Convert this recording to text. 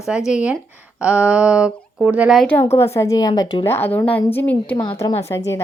Massage ചെയ്യാൻ കൂടുതലായിട്ട് നമുക്ക് മസാജ് ചെയ്യാൻ പറ്റില്ല. അതുകൊണ്ട് 5 മിനിറ്റ് മാത്രം മസാജ് ചെയ്താൽ.